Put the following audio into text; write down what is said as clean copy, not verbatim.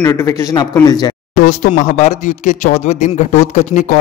Notification आपको मिल जाए। दोस्तों, महाभारत युद्ध के 14वें दिन घटोत्कच ने।